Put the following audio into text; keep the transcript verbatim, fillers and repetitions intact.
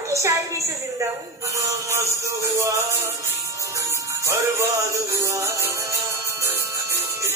की शायरी से जिंदा हूँ। मस्त हुआ, बर्बाद हुआ।